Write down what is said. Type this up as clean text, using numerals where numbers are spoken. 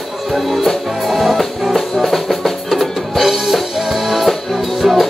Stranger now, I feel so. Stranger now, I feel so.